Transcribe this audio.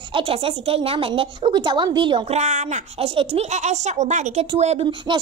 Atwa saa sika nyinaa ma nnɛ wokuta 1 billion koraa na ɛtumi ɛhyɛ wo bag ketewa bi mu na.